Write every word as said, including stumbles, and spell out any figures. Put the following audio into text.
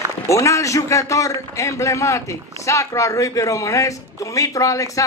Un alt jucător emblematic, sacru al rugby românesc, Dumitru Alexandru.